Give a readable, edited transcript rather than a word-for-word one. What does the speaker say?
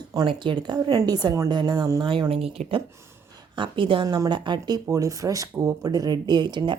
ഉണക്കിയെടുക്കുക. ഒരു 2 ദിവസം കൊണ്ട് തന്നെ നന്നായി ഉണങ്ങിക്കിട്ടും. അപ്പോൾ ഇതാ നമ്മുടെ അടിപൊളി ഫ്രഷ് കൂവപ്പൊടി റെഡി ആയിട്ടുണ്ട്.